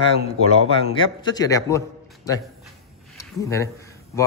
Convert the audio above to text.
Hàng của nó vàng ghép rất là đẹp luôn. Đây, nhìn thấy này.